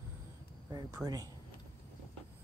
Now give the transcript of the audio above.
Very pretty.